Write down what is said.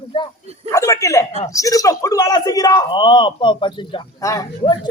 அது மட்டும் இல்ல, திரும்ப கொடுவாளா செய்கிறா. அப்பா பச்சிட்டான்.